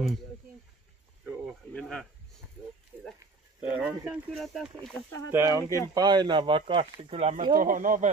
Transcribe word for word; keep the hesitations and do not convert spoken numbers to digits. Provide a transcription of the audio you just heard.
Joo, minä. Hyvä. Tää onkin, On kyllä tässä, ei tässä tää onkin painava kassi. Kyllä mä Joo. tuohon oven.